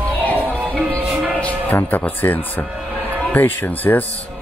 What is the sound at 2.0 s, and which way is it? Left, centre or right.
Speech, left.